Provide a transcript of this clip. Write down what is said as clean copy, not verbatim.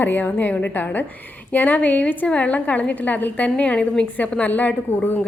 അറിയാവുന്നതായതുകൊണ്ടിട്ടാണ് ഞാൻ ആ വേവിച്ച വെള്ളം കളഞ്ഞിട്ടില്ല, അതിൽ തന്നെയാണ് ഇത് മിക്സ്. അപ്പോൾ നല്ലതായിട്ട് കുറുകും.